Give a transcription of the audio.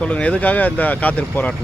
சொல்லுங்கள், எதுக்காக இந்த காத்திருப்பு போராட்டம்?